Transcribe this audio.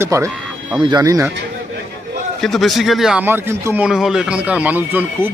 পারে, আমি জানি না, কিন্তু বেসিক্যালি আমার কিন্তু মনে হলো এখানকার মানুষজন খুব।